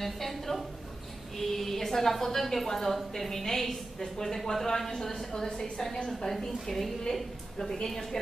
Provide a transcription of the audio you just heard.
El centro. Y esa es la foto en que cuando terminéis, después de 4 años o de 6 años, os parece increíble lo pequeños que